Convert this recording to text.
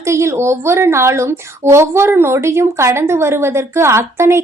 வாழ்க்கையில் ஒவ்வொரு நாளும் ஒவ்வொரு நொடியும் கடந்து வருவதற்கு அத்தனை.